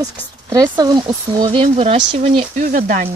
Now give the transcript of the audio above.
К стрессовым условиям выращивания и увядания.